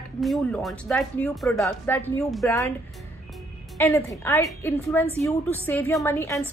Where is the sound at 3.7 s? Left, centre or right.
Centre.